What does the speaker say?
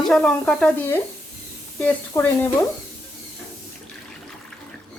কাঁচা লঙ্কাটা দিয়ে পেস্ট করে নেব।